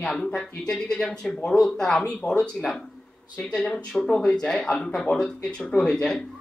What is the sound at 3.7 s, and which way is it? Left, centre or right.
A man's voice, centre.